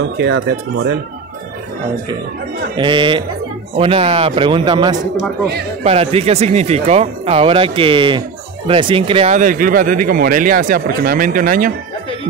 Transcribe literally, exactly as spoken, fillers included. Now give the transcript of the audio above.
Que é Atlético Morelia. Okay. Eh, una pregunta más. Para ti, ¿qué significó ahora que recién creado el Club Atlético Morelia hace aproximadamente un año?